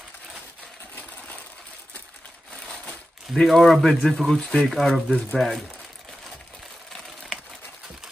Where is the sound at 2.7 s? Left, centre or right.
Left.